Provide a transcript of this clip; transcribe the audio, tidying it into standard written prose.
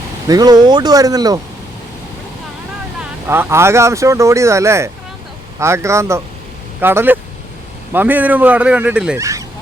നിങ്ങൾ ഓടുമായിരുന്നല്ലോ, ആകാംക്ഷ കൊണ്ട് ഓടിയതല്ലേ? ആക്രാന്തം. കടല് മമ്മി ഇതിനു മുമ്പ് കടല് കണ്ടിട്ടില്ലേ?